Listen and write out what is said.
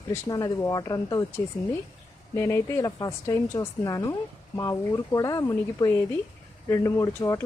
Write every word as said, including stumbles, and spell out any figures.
కృష్ణానది వాటర్ అంతా వచ్చేసింది. నేనైతే ఇలా ఫస్ట్ టైం చూస్తున్నాను. మా ఊరు కూడా మునిగిపోయేది రెండు మూడు చోట్ల.